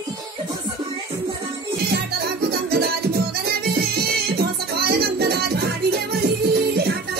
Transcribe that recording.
ఆటలకు గంగదారి మోగనేమి మోసపాయ గంగదారి ఆడినెవని.